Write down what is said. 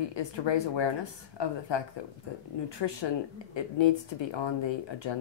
Is to raise awareness of the fact that nutrition, it needs to be on the agenda.